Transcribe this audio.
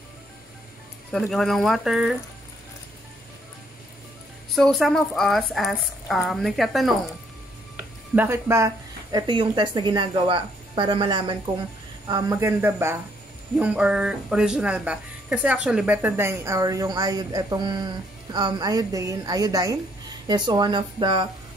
So, lagyan ko ng water. So, some of us ask, nagtatanong, bakit ba ito yung test na ginagawa para malaman kung maganda ba yung or original ba? Kasi actually, betadine or yung itong iodine is one of the